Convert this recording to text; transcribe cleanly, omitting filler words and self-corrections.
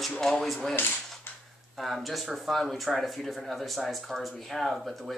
You always win. Just for fun, we tried a few different other size cars we have, but the way